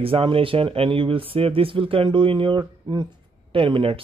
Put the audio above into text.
Examination, and you will save. This will can do in 10 minutes.